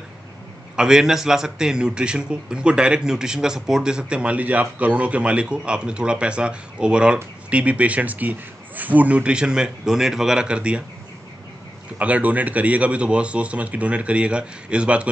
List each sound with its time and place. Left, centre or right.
0.7 s a man's voice: centre
12.0 s speech: right